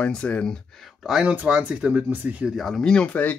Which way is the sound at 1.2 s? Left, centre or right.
Centre.